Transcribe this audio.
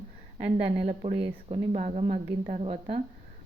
And ధనియాల పొడి వేసుకొని బాగా మగ్గిన తర్వాత.